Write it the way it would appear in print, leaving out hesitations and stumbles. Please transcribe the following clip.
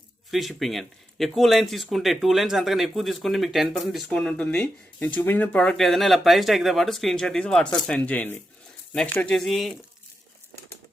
Free shipping అండి. ఎక్కువ lines తీసుకుంటే, టూ లైన్స్ అంతకన్నా ఎక్కువ తీసుకుంటే మీకు 10% డిస్కౌంట్ ఉంటుంది. నేను చూపించిన ప్రోడక్ట్ ఏదైనా ఇలా ప్రైస్ ట్యాగ్తో పాటు స్క్రీన్ షాట్ తీసి వాట్సాప్ సెండ్ చేయండి. నెక్స్ట్ వచ్చేసి.